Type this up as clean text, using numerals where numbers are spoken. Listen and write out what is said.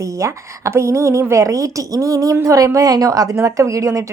ചെയ്യുക. അപ്പോൾ ഇനിയും വെറൈറ്റി, ഇനിയും എന്ന് പറയുമ്പോൾ അതിനൊക്കെ വീഡിയോ ഒന്നും.